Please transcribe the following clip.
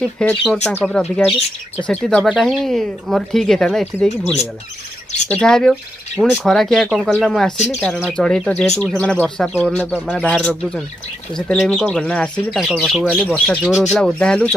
Faith ମୋର ତାଙ୍କ ଉପରେ ଅଧିକା ଅଛି, ତ ସେଠି ଦେବାଟା ହିଁ ମୋର ଠିକ୍ ହେଇଥାନ୍ତା, ଏଠି ଦେଇକି ଭୁଲ ହେଇଗଲା। ତ ଯାହା ବି ହଉ, ପୁଣି ଖରାଖିଆ କ'ଣ କଲି ନା ମୁଁ ଆସିଲି, କାରଣ ଚଢ଼େଇ ତ ଯେହେତୁ ସେମାନେ ବର୍ଷା ପବନ ମାନେ ବାହାରେ ରଖିଦେଉଛନ୍ତି, ତ ସେଥିଲାଗି ମୁଁ କ'ଣ କଲି ନା ଆସିଲି ତାଙ୍କ ପାଖକୁ ଗଲି। ବର୍ଷା ଜୋର ହେଉଥିଲା, ଓଦା ହେଲୁ।